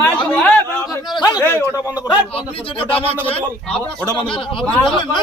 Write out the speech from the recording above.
এই, ওটা বন্ধ করতে বল। ওটা বন্ধ করতে বল। ওটা বন্ধ করতে।